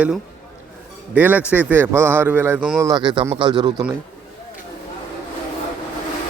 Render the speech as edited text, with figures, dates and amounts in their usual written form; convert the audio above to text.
Deluxe అయితే 16,500 దాకా అయితే అమ్మకాలు జరుగుతున్నాయి.